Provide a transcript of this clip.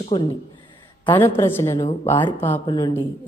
రక్షకుణ్ణి, తన ప్రజలను వారి పాపం నుండి.